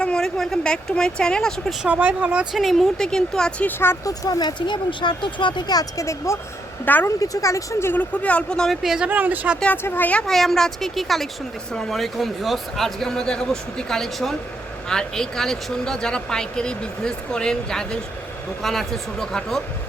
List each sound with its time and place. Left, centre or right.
0.0 s speech: centre
2.0 s speech: right
2.5 s speech: centre
3.7 s speech: left
4.0 s speech: left
6.0 s speech: left
6.8 s a woman's voice: left
7.2 s speech: left
7.9 s speech: centre
8.8 s speech: centre
9.0 s speech: right
9.7 s speech: left
10.2 s speech: centre